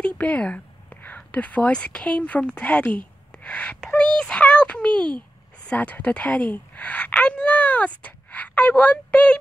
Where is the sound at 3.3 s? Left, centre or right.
Centre.